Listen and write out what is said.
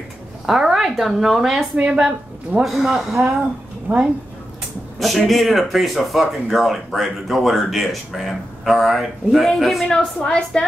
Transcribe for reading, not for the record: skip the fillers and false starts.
All right, don't ask me about what, how, why. She needed a piece of fucking garlic bread to go with her dish, man. All right? You didn't give me no sliced.